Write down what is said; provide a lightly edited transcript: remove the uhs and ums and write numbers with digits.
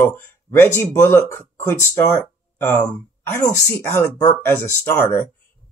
Reggie Bullock could start. I don't see Alec Burks as a starter.